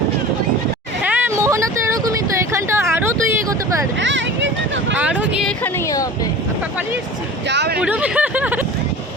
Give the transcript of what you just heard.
হ্যাঁ, মোহনা তো এরকমই তো, এখানটা আরো তুই এগোতে পারবি, আরো গিয়ে এখানে ইয়ে হবে। পালিয়ে এসছি। পুরো।